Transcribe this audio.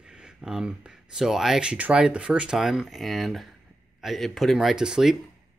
So I actually tried it the first time and it put him right to sleep.